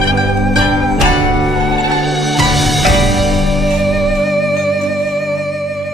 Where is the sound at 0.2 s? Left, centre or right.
Centre.